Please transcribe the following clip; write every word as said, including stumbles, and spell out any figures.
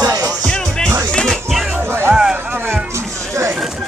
Get him, baby. Get him. All right, little man.